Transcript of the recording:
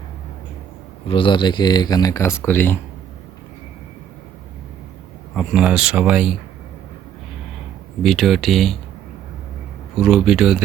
রোজা রেখে এখানে কাজ করি। আপনারা সবাই ভিডিওটি পুরো ভিডিও।